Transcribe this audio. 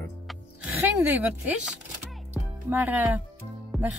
Geen idee wat het is. Maar wij